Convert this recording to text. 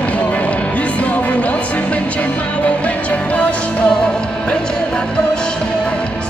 I znowu nocy będzie mało, będzie głośno, będzie radośnie.